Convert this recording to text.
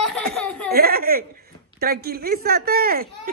¡Ey! ¡Tranquilízate!